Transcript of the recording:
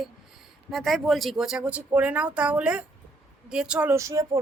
না তাই বলছি গোছাগুছি করে নাও তাহলে, দিয়ে চলো শুয়ে পড়ো।